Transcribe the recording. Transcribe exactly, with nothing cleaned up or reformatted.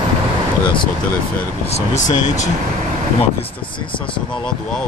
Olha só o teleférico de São Vicente, uma vista sensacional lá do alto.